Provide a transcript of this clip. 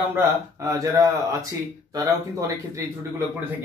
আমরা যারা আছি তারাও কিন্তু অনেক ক্ষেত্রে এই ত্রুটিগুলো করে থাকি।